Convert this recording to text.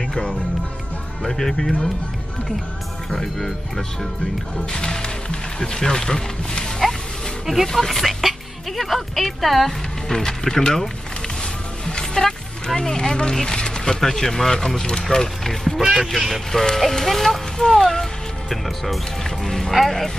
Drinken halen. Blijf je even hier dan? Oké. Ik ga even flessen drinken kopen. Dit is voor jou, schat. Echt? Ik heb ook eten. Oh, frikandel? Straks, honey, I will eat. Patatje, maar anders wordt het koud. Hier, patatje met Ik ben nog vol. Pindasaus van mayonaise.